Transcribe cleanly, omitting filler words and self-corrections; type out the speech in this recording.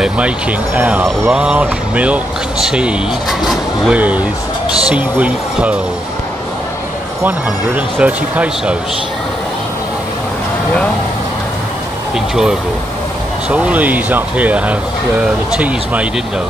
They're making our large milk tea with seaweed pearl. 130 pesos. Yeah, enjoyable. So all these up here have the teas made in them.